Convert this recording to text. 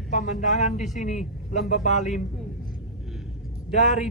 Pemandangan di sini Lembah Baliem. Dari